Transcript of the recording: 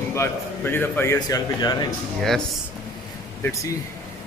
बाद पहली दफ़ा एयर सियाल पे जा रहे हैं। Yes. Let's see.